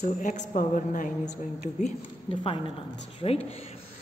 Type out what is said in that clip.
So x power 9 is going to be the final answer, right?